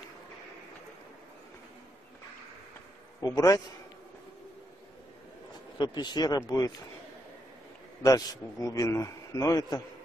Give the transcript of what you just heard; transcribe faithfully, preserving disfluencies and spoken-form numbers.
Убрать, то пещера будет дальше в глубину. Но это.